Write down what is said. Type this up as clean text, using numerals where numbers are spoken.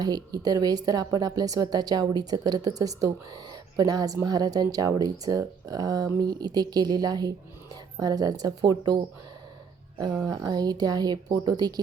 आहे. इतर वेळेस तर आपण आपल्या स्वतःच्या आवडीचं करतच असतो, पण आज महाराजांच्या आवडीचं मी इथे केलेलं आहे. महाराजांचा फोटो इथे आहे. फोटो देखील.